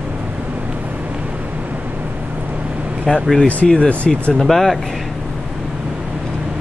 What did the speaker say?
Can't really see the seats in the back.